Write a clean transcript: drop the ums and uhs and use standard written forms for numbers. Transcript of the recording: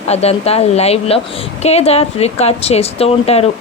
అదంతా లైవ్లో కేదార్ రికార్డ్ చేస్తూ ఉంటారు.